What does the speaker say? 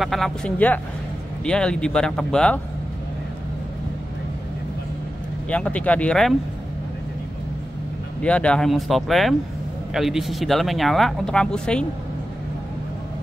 Lampu senja, dia LED bar yang tebal, yang ketika direm dia ada high stop lamp, LED sisi dalam yang nyala. Untuk lampu sein.